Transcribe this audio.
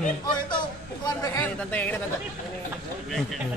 Oh, itu pukulan BN. Tante yang ini, tante.